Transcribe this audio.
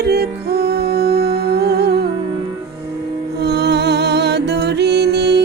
রেখো আদরিণী।